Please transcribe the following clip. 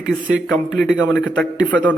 Complete గా మనకి 35,000.